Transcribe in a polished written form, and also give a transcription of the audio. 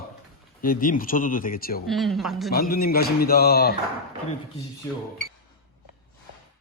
얘 님 붙여줘도 되겠지, 여보. 만두님. 만두님 가십니다. 길을 비키십시오.